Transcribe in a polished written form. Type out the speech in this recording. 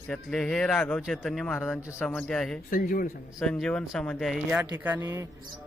त्यातले हे राघव चैतन्य महाराजांची समाधी आहे. संजीवन समाधी. संजीवन समाधी आहे. या ठिकाणी.